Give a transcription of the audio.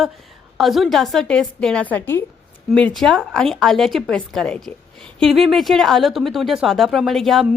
अजून जास्त टेस्ट देण्यासाठी मिरच्या आणि आल्याची पेस्ट करायची. हिरवी मिरची आणि आलं तुम्ही तुमच्या स्वादाप्रमाणे घ्या.